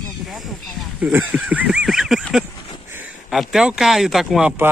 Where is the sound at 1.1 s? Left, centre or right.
Right.